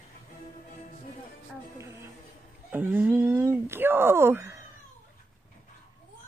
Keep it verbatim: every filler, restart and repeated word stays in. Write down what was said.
Mm, go.